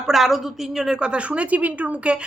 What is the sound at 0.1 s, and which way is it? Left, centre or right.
Speech, centre.